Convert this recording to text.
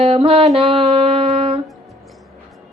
म्हणा.